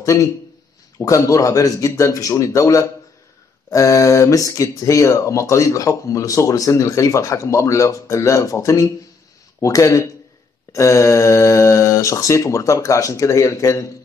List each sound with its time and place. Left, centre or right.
0.0 s speech: left